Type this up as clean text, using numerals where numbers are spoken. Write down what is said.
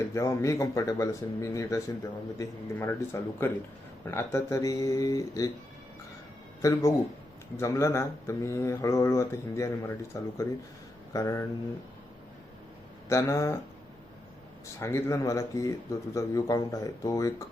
जेव्हा मी कम्फर्टेबल असेल, मी नीट असेल, तेव्हा मी ते हिंदी मराठी चालू करेल. पण आता तरी एक तरी बघू, जमलं ना तर मी हळूहळू आता हिंदी आणि मराठी चालू करेन. कारण त्यांना सांगितलं ना मला की जो तुझा व्ह्यू काउंट आहे तो एक.